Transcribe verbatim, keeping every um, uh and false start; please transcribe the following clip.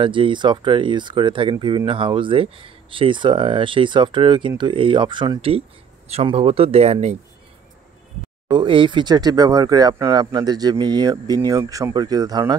যেই software use করে থাকেন বিভিন্ন হাউসে, সেই সেই সফটওয়্যারেও কিন্তু এই অপশনটি সম্ভবত দেয়া নেই। তো এই ফিচারটি ব্যবহার করে আপনারা আপনাদের যে বিনিয়োগ সম্পর্কিত ধারণা।